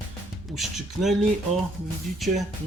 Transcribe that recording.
Uszczyknęli, o widzicie,